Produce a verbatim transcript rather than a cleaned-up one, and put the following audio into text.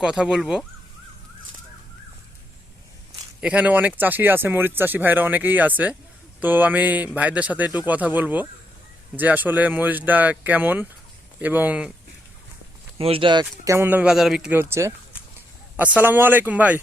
কথা বলবো। এখানে অনেক চাষি আছে, মরিচ চাষি ভাইরা অনেকেই আছে। তো আমি ভাইদের সাথে একটু কথা বলবো যে আসলে মরিচটা কেমন এবং মরিচটা কেমন দামে বাজারে বিক্রি হচ্ছে। আসসালামু আলাইকুম ভাই।